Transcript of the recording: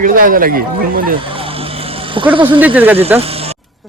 तिकडे जायचं लागे. फुकट बसून देतात का तिथं?